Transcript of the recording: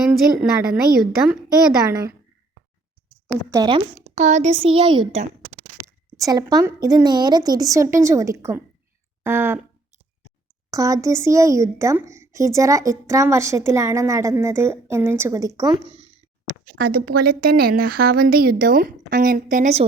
15-ൽ നടന്ന യുദ്ധം ഏതാണ്? ഉത്തരം ഖാദിസിയ യുദ്ധം. ചിലപ്പം ഇത് നേരെ തിരിച്ചിട്ടും ചോദിക്കും. ഖാദിസിയ യുദ്ധം ഹിജറ എത്രാം വർഷത്തിലാണ് നടന്നത് എന്നും ചോദിക്കും. അതുപോലെ തന്നെ നഹാവന്ത് യുദ്ധവും അങ്ങനെ തന്നെ.